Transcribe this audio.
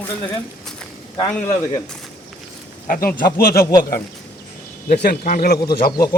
Model দেখেন, কানগুলা দেখেন, একদম ঝাপুয়া ঝাপুয়া কান। দেখছেন কানগুলা কত ঝাপুয়া।